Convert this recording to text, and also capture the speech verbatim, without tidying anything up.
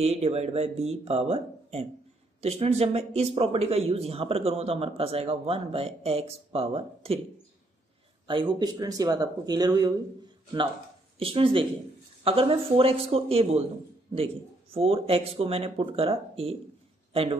A divide by B power m। तो students जब मैं इस प्रॉपर्टी का यूज यहाँ पर करूँगा तो हमारे पास आएगा one by x power three. I hope students ये बात आपको क्लियर हुई होगी। Now students देखिए, अगर मैं फोर एक्स को ए बोल दूं, देखिए फोर एक्स को मैंने पुट करा ए एंड।